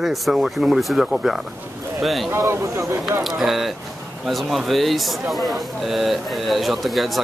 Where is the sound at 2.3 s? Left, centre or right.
Right.